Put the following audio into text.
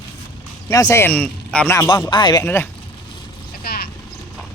แนวใส่อันอาบน้ำบ่อ้ายแวะนั่นเด้อ แล้วก็